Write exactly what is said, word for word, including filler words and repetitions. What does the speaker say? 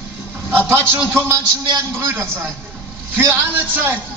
Apachen und Comanchen werden Brüder sein. Für alle Zeiten.